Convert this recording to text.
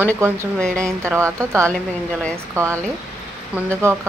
నూనె కొంచెం వేడైన తర్వాత తాలింపు గింజలు వేసుకోవాలి. ముందుగా ఒక